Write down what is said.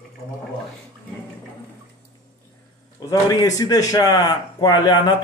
Ô Zaurinha, e se deixar coalhar.